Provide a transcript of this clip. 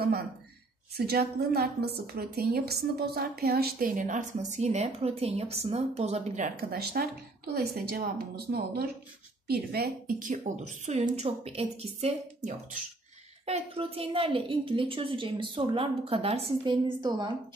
Zaman sıcaklığın artması protein yapısını bozar. pH değerinin artması yine protein yapısını bozabilir arkadaşlar. Dolayısıyla cevabımız ne olur? 1 ve 2 olur. Suyun çok bir etkisi yoktur. Evet, proteinlerle ilgili çözeceğimiz sorular bu kadar. Sizlerinizde olan